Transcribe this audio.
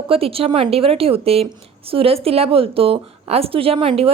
तिच्या मांडीवर ठेवते. सूरज तिला बोलतो, आज तुझ्या मांडीवर.